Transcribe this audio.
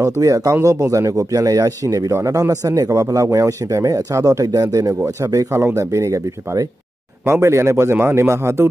သူ့ရဲ့အကောင်းဆုံးပုံစံတွေကိုပြန်လည်ရရှိနေပြီးတော့2022ကမ္ဘာဖလားဝင်ရောက်ယှဉ်ပြိုင်မဲ့အခြားသောထိပ်တန်းအသင်းတွေကိုအချက်ပေးခါလောင်းတန်ပေးနေခဲ့ပြီဖြစ်ပါတယ်။မောင်ပယ်လီယာနဲ့ပွဲစဉ်မှာနေမာဟာသူ့